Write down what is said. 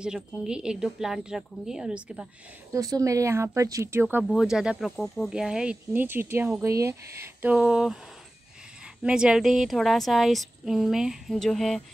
रखूँगी, एक दो प्लांट रखूँगी। और उसके बाद दोस्तों मेरे यहाँ पर चींटियों का बहुत ज़्यादा प्रकोप हो गया है, इतनी चींटियाँ हो गई है। तो मैं जल्दी ही थोड़ा सा इनमें जो है।